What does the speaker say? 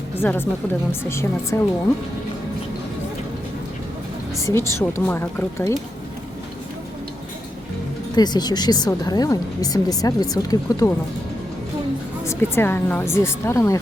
Зараз ми подивимося ще на цей лонг. Світшот мега крутий. 1600 гривень, 80% котону. Спеціально зістарений.